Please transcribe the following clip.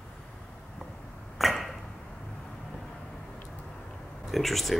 Interesting.